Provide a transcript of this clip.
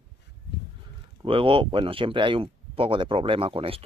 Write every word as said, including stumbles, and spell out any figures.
Luego, bueno, siempre hay un poco de problema con esto.